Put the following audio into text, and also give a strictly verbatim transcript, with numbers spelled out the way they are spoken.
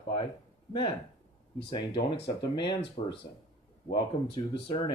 By men. He's saying don't accept a man's person. Welcome to the surname.